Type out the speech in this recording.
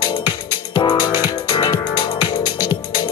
(no speech)